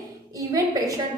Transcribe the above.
Even patient.